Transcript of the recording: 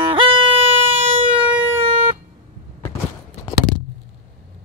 (no speech)